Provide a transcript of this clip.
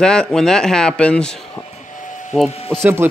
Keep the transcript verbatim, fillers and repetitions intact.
That when that happens, we'll simply